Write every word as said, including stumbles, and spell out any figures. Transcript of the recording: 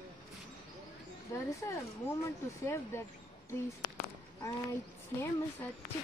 There is a movement to save the trees. Uh, its name is a.